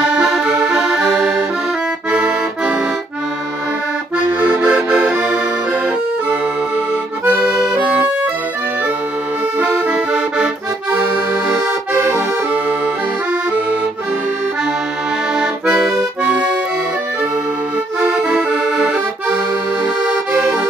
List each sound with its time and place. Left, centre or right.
0.0 s music: centre
2.0 s accordion: centre
4.2 s accordion: right
7.2 s accordion: centre
9.6 s accordion: centre
15.3 s accordion: centre
18.0 s accordion: centre